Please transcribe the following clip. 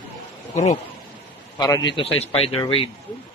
Crew para dito sa spider web.